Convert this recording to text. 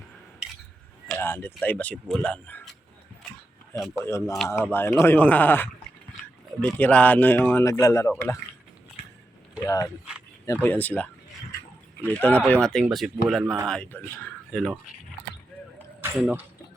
Ayan, dito tayo basketballan. Ayan po yun mga kabayan. No, yung mga veterano yung mga naglalaro pala. Ayan. Yan po yan sila. Dito na po yung ating basketballan mga idol. Yun o. Yun o.